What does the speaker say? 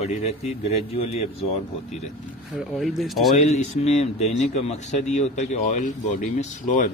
पड़ी रहती है, ग्रेजुअली एब्जॉर्ब होती रहती है। और oil based? Oil इसमें देने का मकसद ये होता है कि ऑयल बॉडी में स्लो।